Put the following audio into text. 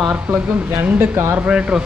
Spark പ്ലഗും 2 കാർബറേറ്ററും.